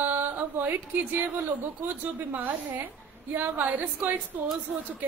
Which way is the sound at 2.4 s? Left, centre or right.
Right.